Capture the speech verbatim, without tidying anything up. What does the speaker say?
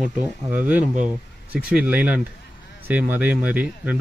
ஓட்டும். அதாவது நம்ம six wheel Leyland same அதே மாதிரி ரெண்டு.